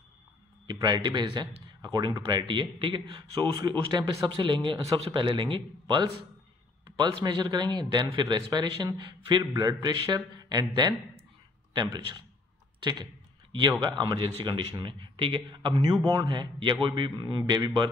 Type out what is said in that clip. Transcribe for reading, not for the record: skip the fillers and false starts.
ये priority based है, according to priority है, ठीक है। सो उस टाइम पे सबसे पहले लेंगे पल्स मेजर करेंगे, then फिर रेस्पिरेशन, फिर blood pressure and then temperature, ठीक है। ये होगा इमरजेंसी कंडीशन में, ठीक है। अब न्यू बॉर्न है या कोई भी बेबी बर्थ।